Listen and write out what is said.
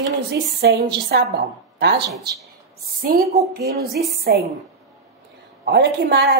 5,1 kg de sabão, tá, gente? 5,1 kg. Olha que maravilha.